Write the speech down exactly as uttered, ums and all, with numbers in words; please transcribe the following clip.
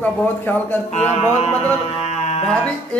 का बहुत ख्याल करती है, बहुत मतलब भाभी।